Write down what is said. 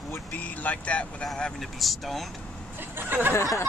Would be like that without having to be stoned.